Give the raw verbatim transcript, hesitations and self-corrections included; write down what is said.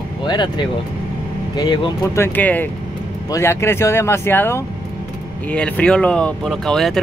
O era trigo. Que llegó un punto en que pues ya creció demasiado y el frío lo, pues, lo acabó de terminar.